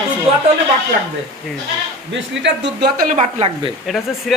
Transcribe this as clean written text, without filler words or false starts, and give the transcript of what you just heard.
দুধ দোয়াতে হলে বাট লাগবে। 20 লিটার দুধ দোয়াতে হলে বাট লাগবে। এটা হচ্ছে।